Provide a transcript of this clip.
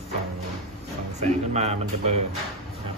ส่องแสงขึ้นมามันจะเบลอร์นะครับ